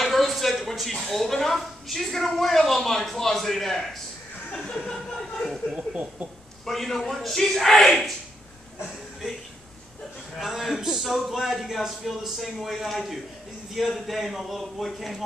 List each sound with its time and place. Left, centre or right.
0.0 s speech: centre
4.9 s speech: centre
5.8 s speech: right
6.6 s speech: centre
10.3 s speech: centre